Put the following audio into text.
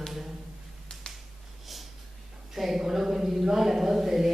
Cioè il colloquio individuale a volte.